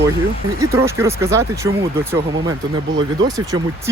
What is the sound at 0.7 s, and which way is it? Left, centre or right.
Speech, centre.